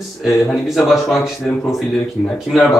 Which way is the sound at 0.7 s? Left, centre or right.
Centre.